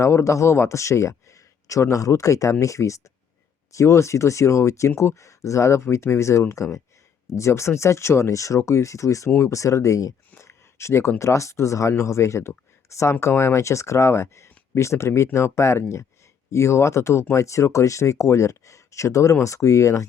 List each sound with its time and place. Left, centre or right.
0.0 s speech: left
10.3 s a sound: left
11.2 s speech: left